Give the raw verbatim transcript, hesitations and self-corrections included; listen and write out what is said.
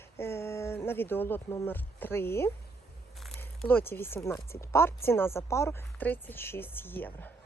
Е, На відео лот номер три. В лоті вісімнадцять пар, ціна за пару тридцять шість євро.